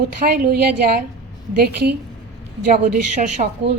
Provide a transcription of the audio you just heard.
কোথায় লইয়া যায় দেখি। জগদীশ্বর সকল।